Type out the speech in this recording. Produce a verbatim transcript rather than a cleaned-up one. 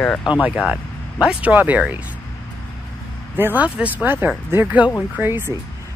Oh my God, my strawberries. They love this weather. They're going crazy.